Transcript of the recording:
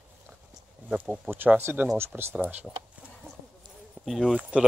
Lepo počasi, da ne boš prestrašil. Jutro.